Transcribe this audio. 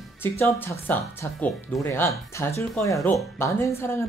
직접 작사, 작곡, 노래한 다 줄 거야로 많은 사랑을